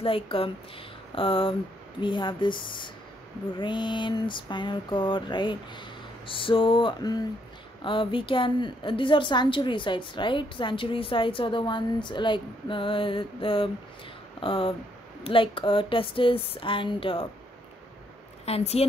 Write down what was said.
Like we have this brain, spinal cord, right? So we can, these are sanctuary sites, right? Sanctuary sites are the ones like testis and CNS.